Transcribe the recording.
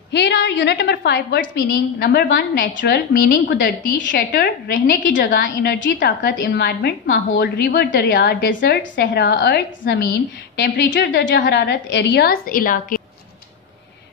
Here are unit number 5 words meaning. Number 1 natural meaning कुदरती, shelter रहने की जगह, एनर्जी ताकत, एनवायरनमेंट माहौल, रिवर दरिया, डेजर्ट सहरा, अर्थ ज़मीन, टेम्परेचर दर्जा हरारत, एरियाज इलाके।